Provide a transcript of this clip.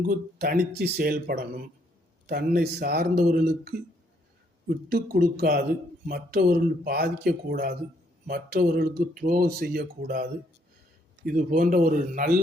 தனித்து செயல்படணும். தன்னை சார்ந்தவர்களுக்கு விட்டு கொடுக்காது, மற்றவர்கள் பாதிக்கக்கூடாது, மற்றவர்களுக்கு துரோகம் செய்யக்கூடாது. இது போன்ற ஒரு நல்ல.